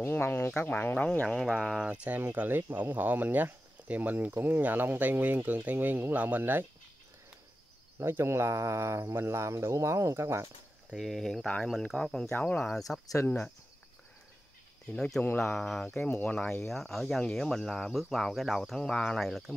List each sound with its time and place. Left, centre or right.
0.0 s speech: left
1.2 s speech: centre
2.0 s speech: right
8.0 s speech: right
11.0 s speech: centre
12.4 s speech: left
12.6 s speech: centre
15.0 s speech: centre
15.2 s speech: left
15.5 s speech: centre
16.1 s speech: left
16.6 s speech: centre